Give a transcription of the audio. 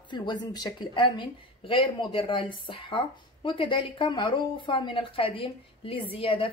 في الوزن بشكل آمن، غير مضرة للصحة، وكذلك معروفة من القديم للزيادة.